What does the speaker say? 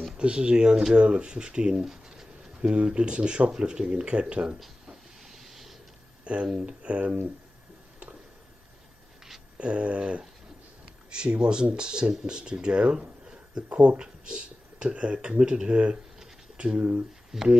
This is a young girl of 15 who did some shoplifting in Cape Town. And she wasn't sentenced to jail. The court committed her to doing